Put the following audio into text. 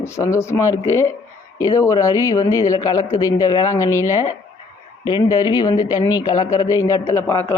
சந்தோஷமாக இருக்குது. ஏதோ ஒரு அருவி வந்து இதில் கலக்குது. இந்த வேளாங்கண்ணியில் ரெண்டு அருவி வந்து தண்ணி கலக்கிறது இந்த இடத்துல பார்க்கலாம்.